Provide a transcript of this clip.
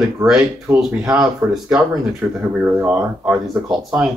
The great tools we have for discovering the truth of who we really are are these occult sciences.